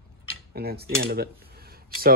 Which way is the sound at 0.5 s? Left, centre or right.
Right.